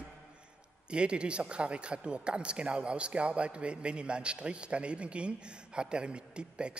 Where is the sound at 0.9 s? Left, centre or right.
Right.